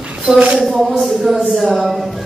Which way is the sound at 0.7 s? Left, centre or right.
Centre.